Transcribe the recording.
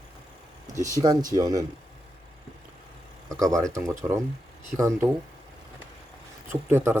이제 시간 지연은 아까 말했던 것처럼 시간도 속도에 따라.